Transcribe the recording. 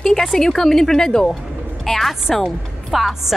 Quem quer seguir o caminho empreendedor? É a ação. Faça!